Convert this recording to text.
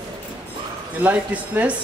You like this place?